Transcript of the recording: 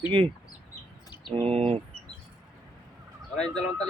Sige. Wala yung dalawang tali.